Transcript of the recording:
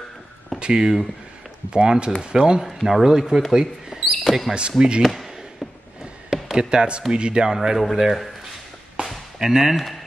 To bond to the film. Now really quickly, take my squeegee, get that squeegee down right over there. And then